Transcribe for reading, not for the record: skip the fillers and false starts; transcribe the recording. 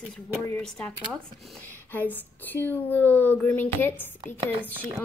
This Warrior Stackbox has two little grooming kits because she